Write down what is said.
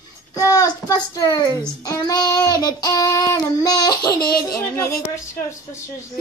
Ghostbusters! Animated, animated, This is like our animated. first Ghostbusters.